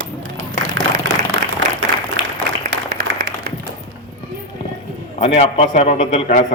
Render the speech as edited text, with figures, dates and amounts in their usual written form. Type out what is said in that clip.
आणि आप्पासाहेबाबद्दल काय?